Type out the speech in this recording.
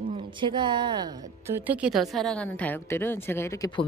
제가 특히 더 사랑하는 다육들은 제가 이렇게 보면.